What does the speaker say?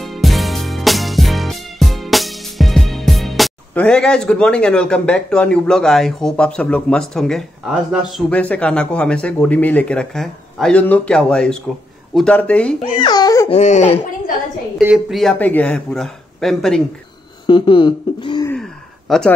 तो hey guys, good morning and welcome back to our new blog. I hope आप सब लोग मस्त होंगे। आज ना सुबह से कान्हा को हमें से गोदी में ही लेके रखा है। I don't know क्या हुआ है इसको, उतारते ही ये प्रिया पे गया है पूरा पैम्परिंग। अच्छा।